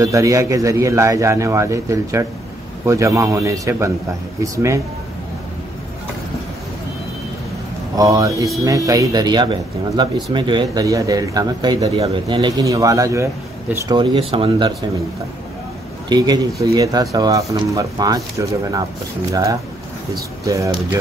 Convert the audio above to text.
जो दरिया के ज़रिए लाए जाने वाले तिलचट को जमा होने से बनता है। इसमें कई दरिया बहते हैं, मतलब इसमें जो है दरिया डेल्टा में कई दरिया बहते हैं, लेकिन ये वाला जो है स्टोरी ये समंदर से मिलता है। ठीक है जी, तो ये था सबक नंबर 5 जो कि मैंने आपको समझाया। इस जो।